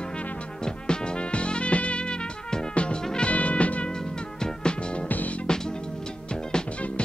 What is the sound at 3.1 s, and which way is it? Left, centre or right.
Music, left.